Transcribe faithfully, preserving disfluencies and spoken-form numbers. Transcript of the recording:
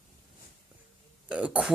Quoi?